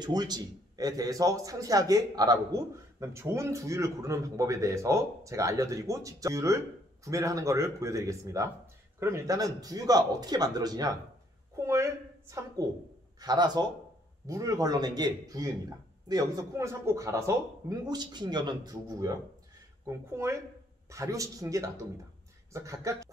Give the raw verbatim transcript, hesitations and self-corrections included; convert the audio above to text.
좋을지에 대해서 상세하게 알아보고, 그다음 좋은 두유를 고르는 방법에 대해서 제가 알려드리고 직접 두유를 구매를 하는 거를 보여드리겠습니다. 그럼 일단은 두유가 어떻게 만들어지냐? 콩을 삶고 갈아서 물을 걸러낸 게 두유입니다. 근데 여기서 콩을 삶고 갈아서 응고시킨 거는 두부고요. 그럼 콩을 발효시킨 게 낫또입니다. 그래서 각각